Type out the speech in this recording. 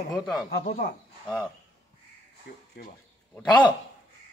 भूतान। हाँ, भूतान। हाँ। उठाओ।